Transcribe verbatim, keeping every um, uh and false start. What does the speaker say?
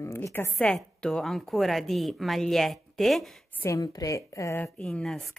Il cassetto ancora di magliette, sempre eh, in